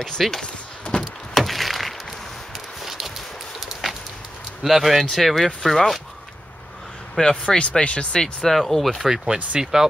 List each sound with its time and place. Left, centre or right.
0.0 s speech: centre
0.4 s a sound: left
1.3 s a sound: centre
2.8 s clip-clop: centre
3.5 s a sound: centre
4.6 s speech: centre
7.2 s speech: centre
7.5 s speech: left
8.1 s speech: centre
8.5 s speech: centre
9.0 s speech: centre